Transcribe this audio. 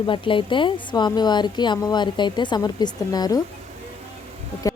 బట్టలు అయితే స్వామివారికి అమ్మవారికి అయితే సమర్పిస్తున్నారు.